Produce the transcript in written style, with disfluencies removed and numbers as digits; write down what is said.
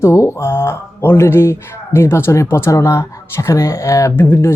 তো অলরেডি নির্বাচনের প্রচারণা, সেখানে বিভিন্ন।